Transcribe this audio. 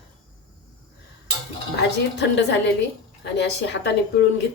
भाजी थंड झालेली आणि अशी हाताने पिळून घेतली.